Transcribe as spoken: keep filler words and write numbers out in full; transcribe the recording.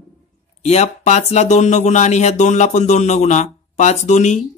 या पाचला दोन न गुणा आणि ह्या दोनला पण दोन न गुणा, पाच दोन्ही.